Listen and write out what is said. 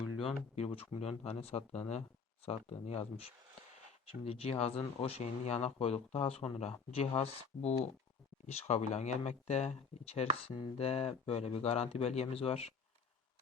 Milyon, 1,5 milyon tane sattığını yazmış. Şimdi cihazın o şeyini yana koyduk. Daha sonra cihaz bu iç kabıyla gelmekte. İçerisinde böyle bir garanti belgemiz var.